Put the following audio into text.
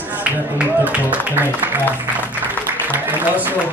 That we po tonight. And also,